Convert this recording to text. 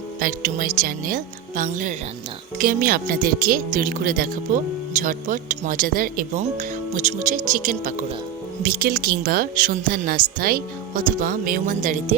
Back to my channel বাংলার রান্না। আজকে আমি আপনাদেরকে তৈরি করে দেখাবো ঝটপট মজাদার এবং মুচমুচে চিকেন পাকোড়া। বিকেল কিংবা সন্ধ্যার নাস্তায় অথবা মেহমানদারিতে।